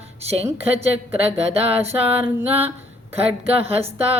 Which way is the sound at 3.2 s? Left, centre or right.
Right.